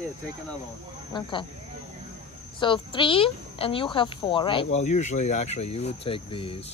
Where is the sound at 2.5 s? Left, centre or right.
Centre.